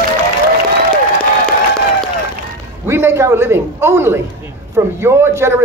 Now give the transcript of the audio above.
We make our living only from your generous